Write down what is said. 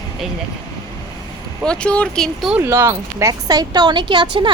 এই যে দেখেন প্রচুর কিন্তু লং। ব্যাক সাইডটা অনেকে আছে না।